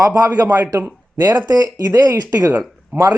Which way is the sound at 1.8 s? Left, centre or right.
Right.